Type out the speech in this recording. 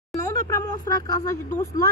Não dá pra mostrar a casa de doce lá.